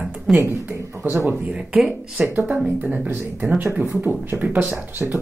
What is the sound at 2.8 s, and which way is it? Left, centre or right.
Speech, right.